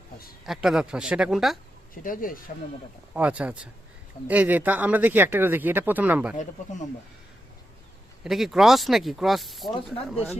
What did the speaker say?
একটা দাঁত ফাঁস, সেটা কোনটা? সেটা যে সামনে মোটাটা। ও আচ্ছা আচ্ছা, এই যে তা আমরা দেখি একটা করে দেখি। এটা প্রথম নাম্বার। হ্যাঁ, এটা প্রথম নম্বর। এটা কি ক্রস নাকি? ক্রস? ক্রস না, দেশি।